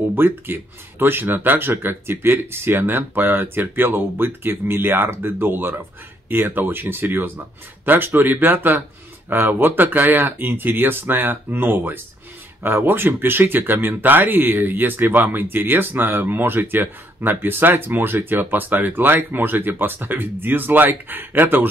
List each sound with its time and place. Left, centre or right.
0.1 s speech: right